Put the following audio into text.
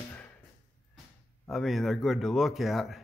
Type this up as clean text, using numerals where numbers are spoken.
I mean, they're good to look at.